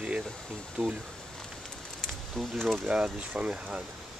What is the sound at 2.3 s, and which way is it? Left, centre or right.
Speech, centre.